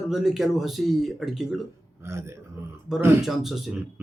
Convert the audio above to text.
ಸಂದರ್ಭದಲ್ಲಿ ಕೆಲವು ಹಸಿ ಅಡಿಕೆಗಳು ಅದೇ ಬರೋ ಚಾನ್ಸಸ್ ಇದೆ.